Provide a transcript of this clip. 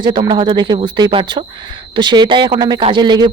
তোমরা হয়তো দেখে বুঝতেই পারছো। তো সেইটাই এখন আমি কাজে লেগে।